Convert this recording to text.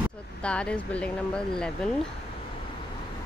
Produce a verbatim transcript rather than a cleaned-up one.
So that is building number eleven.